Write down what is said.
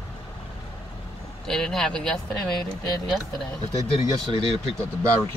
They didn't have it yesterday. Maybe they did yesterday. If they did it yesterday, they'd have picked up the barricade.